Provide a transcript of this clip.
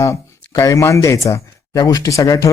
काय मान द्यायचा, या गोष्टी सगळ्या.